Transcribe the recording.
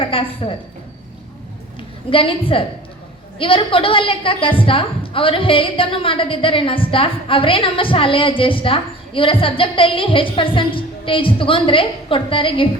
Prakash sir. Ganit sir. ಇವರು ಕೊಡುವ ಲೆಕ್ಕ ಕಷ್ಟ, ಅವರು ಹೇಳಿದ್ದನ್ನು ಮಾಡದಿದ್ದರೆ ನಷ್ಟ. ಅವರೇ ನಮ್ಮ ಶಾಲೆಯ ಜ್ಯೇಷ್ಠ. ಇವರ ಸಬ್ಜೆಕ್ಟಲ್ಲಿ ಹೆಚ್ಚು ಪರ್ಸೆಂಟೇಜ್ ತಗೊಂಡ್ರೆ ಕೊಡ್ತಾರೆ ಗಿಫ್ಟ್.